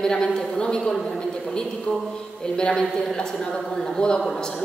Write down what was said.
Meramente económico, el meramente político, el meramente relacionado con la moda o con la salud.